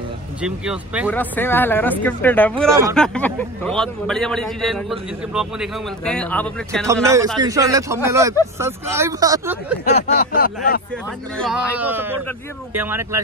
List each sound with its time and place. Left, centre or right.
0.4 s a man's voice: centre
1.1 s a man's voice: centre
6.9 s speech: centre
9.9 s a sound: left
11.3 s a man's voice: centre